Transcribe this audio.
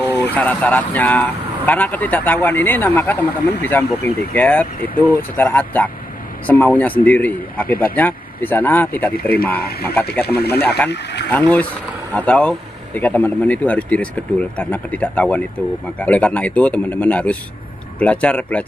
Syarat-syaratnya. Karena ketidaktahuan ini, nah maka teman-teman bisa booking tiket itu secara acak, semaunya sendiri. Akibatnya di sana tidak diterima, maka tiket teman-teman ini akan hangus atau tiket teman-teman itu harus direschedule karena ketidaktahuan itu. Maka oleh karena itu teman-teman harus belajar.